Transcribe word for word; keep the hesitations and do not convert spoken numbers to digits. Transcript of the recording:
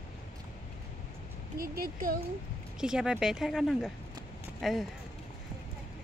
Khi khi bài bé thay con thằng cả. Ừ.